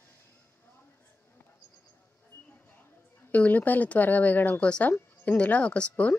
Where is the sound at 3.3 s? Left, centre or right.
Left.